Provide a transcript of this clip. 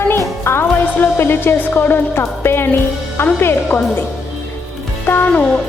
కానీ ఆ వయసులో పెళ్లి చేసుకోవడం తప్పే అని ఆమె పేర్కొంది. తాను